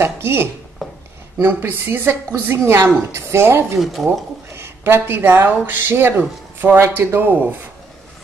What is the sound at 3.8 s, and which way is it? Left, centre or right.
Speech, centre.